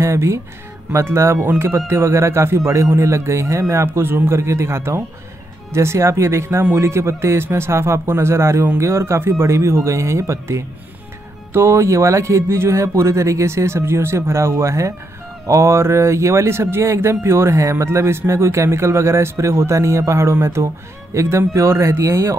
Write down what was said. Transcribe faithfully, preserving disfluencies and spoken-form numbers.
हैं अभी, मतलब उनके पत्ते वगैरह काफ़ी बड़े होने लग गए हैं। मैं आपको जूम करके दिखाता हूँ। जैसे आप ये देखना, मूली के पत्ते इसमें साफ़ आपको नज़र आ रहे होंगे और काफ़ी बड़े भी हो गए हैं ये पत्ते। तो ये वाला खेत भी जो है पूरे तरीके से सब्जियों से भरा हुआ है और ये वाली सब्जियां एकदम प्योर हैं, मतलब इसमें कोई केमिकल वगैरह स्प्रे होता नहीं है पहाड़ों में, तो एकदम प्योर रहती हैं ये।